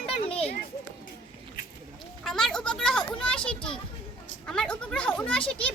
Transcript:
নেই। আমার উপগ্রহ ৭৯টি। আমার উপগ্রহ ৭৯টি।